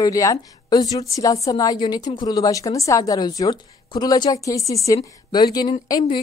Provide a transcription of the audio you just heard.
Söyleyen Özyurt Silah Sanayi Yönetim Kurulu Başkanı Serdar Özyurt, kurulacak tesisin bölgenin en büyük